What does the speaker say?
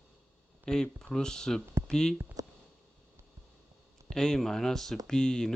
A 플러스 B, A 마이너스 B는.